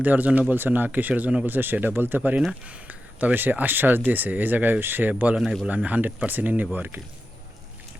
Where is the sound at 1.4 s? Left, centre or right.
Right.